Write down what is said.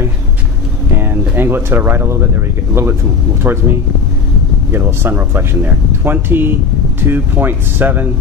And angle it to the right a little bit. There we go. A little bit towards me. You get a little sun reflection there. 22.7.